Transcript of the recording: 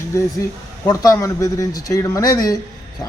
చేసి కొడతామని బెదిరించి చేయడం అనేది.